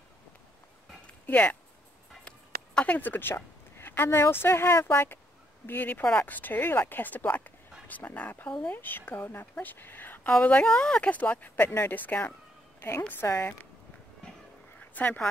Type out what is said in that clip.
Yeah, I think it's a good shop. And they also have like beauty products too, like Kester Black, which is my nail polish, gold nail polish. I was like, oh, Kester Black, but no discount thing, so same price.